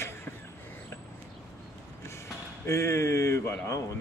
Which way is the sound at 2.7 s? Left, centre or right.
Left.